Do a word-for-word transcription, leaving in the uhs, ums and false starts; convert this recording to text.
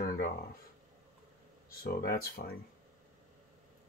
Turned off. So that's fine.